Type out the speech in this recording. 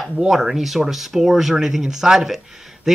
Water, any sort of spores or anything inside of it. They